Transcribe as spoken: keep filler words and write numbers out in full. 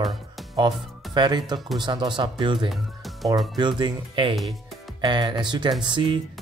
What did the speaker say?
Of Ferry Teguh Santosa Building or Building A, and as you can see,